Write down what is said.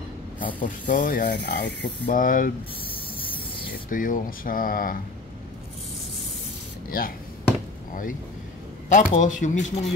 Tapos to, yan, output valve. Ito yung sa, yan. Okay. Tapos, yung mismong